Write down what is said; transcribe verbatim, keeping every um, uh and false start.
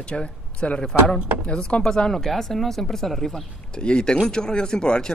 Cheve. Se la rifaron. Esos compas saben lo que hacen, ¿no? Siempre se la rifan. Sí, y tengo un chorro yo sin probar.